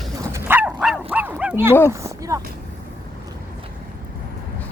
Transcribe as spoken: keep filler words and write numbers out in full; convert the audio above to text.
엄마. 이리 와.